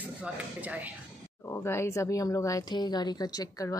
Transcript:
Market पे जाए। तो गाइस अभी हम लोग आए थे गाड़ी का चेक करवा।